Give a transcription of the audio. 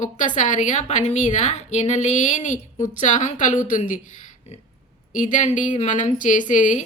ఒక్కసారిగా పని మీద ఎనలేని ఉత్సాహం కలుగుతుంది. ఇదండి మనం చేసేది.